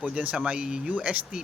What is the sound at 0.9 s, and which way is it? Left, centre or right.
Speech, right.